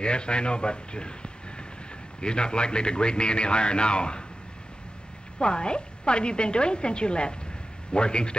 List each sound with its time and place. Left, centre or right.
0.0 s a man's voice: left
5.4 s a man's voice: left